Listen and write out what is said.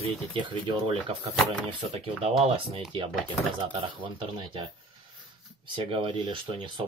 Свете тех видеороликов, которые мне все-таки удавалось найти об этих дозаторах в интернете, все говорили, что они